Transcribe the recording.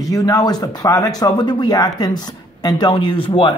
You know, is the products over the reactants, and don't use water.